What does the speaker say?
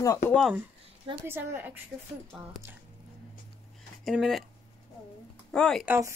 Not the one. Can I please have an extra fruit bar? In a minute. Right, I've